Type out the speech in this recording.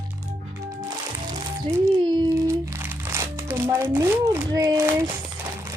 3, তোমার new dress.